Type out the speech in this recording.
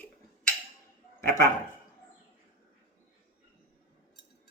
Pepper.